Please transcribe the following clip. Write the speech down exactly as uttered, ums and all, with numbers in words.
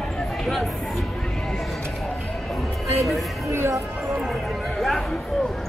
Yes.